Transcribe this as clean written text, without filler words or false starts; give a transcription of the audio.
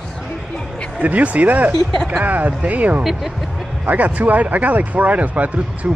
Did you see that? Yeah. God damn. I got like 4 items, but I threw 2